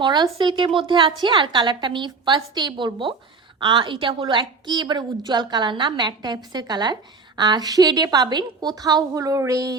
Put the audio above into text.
মরাল সিল্কের মধ্যে আছে। আর কালারটা আমি ফার্স্টেই বলবো, এটা হলো একেবারে উজ্জ্বল কালার না, ম্যাট টাইপসের কালার। শেডে পাবেন, কোথাও হলো রেড,